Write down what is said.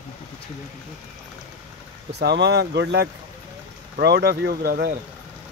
Usama, good luck, proud of you brother.